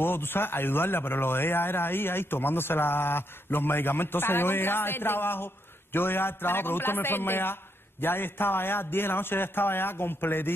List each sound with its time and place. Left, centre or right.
0.0 s speech: left